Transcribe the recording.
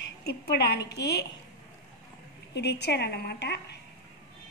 తిప్పడానికి ఇది ఇచ్చారన్నమాట.